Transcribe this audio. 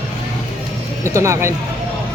Ito na kain.